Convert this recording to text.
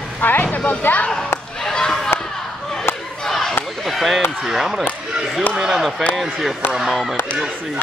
All right, they're both down. Look at the fans here. I'm going to zoom in on the fans here for a moment. You'll see.